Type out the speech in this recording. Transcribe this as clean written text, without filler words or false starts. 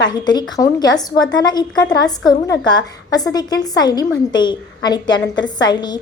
काहीतरी खाऊन घ्या, स्वतःला इतका त्रास करू नका, असं देखील सायली म्हणते. आणि त्यानंतर सायली.